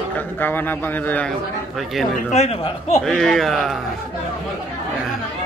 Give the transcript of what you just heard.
Kawan abang itu yang bikin itu. Pak. Iya. Ya.